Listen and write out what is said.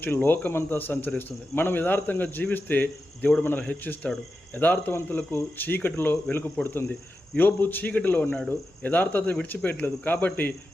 లోకమంతా సంచరిస్తుంది. మనం యథార్థంగా జీవిస్తే దేవుడు మనల్ని హెచ్చిస్తాడు. యథార్థవంతులకు చీకటిలో వెలుగు పడుతుంది. యోబు చీకటిలో ఉన్నాడు, యథార్థత విడిచిపెట్టలేదు. కాబట్టి